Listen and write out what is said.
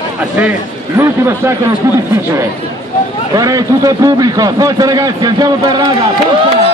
A te l'ultimo ostacolo più difficile. Vorrei tutto il pubblico, forza ragazzi, andiamo per raga, forza!